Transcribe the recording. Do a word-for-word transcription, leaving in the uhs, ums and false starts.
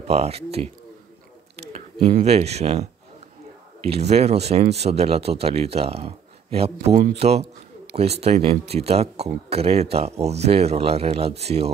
Parti. Invece, il vero senso della totalità è appunto questa identità concreta, ovvero la relazione.